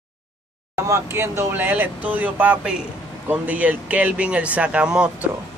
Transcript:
Estamos aquí en WL Studio, papi, con DJ Kelvin, el sacamostro.